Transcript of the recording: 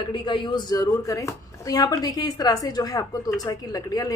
लकड़ी का यूज़ ज़रूर करें। तो यहाँ पर देखिए इस तरह से जो है आपको तुलसा की लकड़ियाँ।